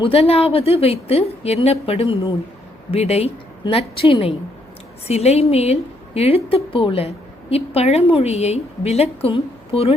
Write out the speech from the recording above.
முதலாவது வைத்து எண்ணப்படும் நூல்? விடை நற்றிணை. சிலைமேல் எழுத்து போல. இப்பழமொழியை விளக்கும் பொருள்.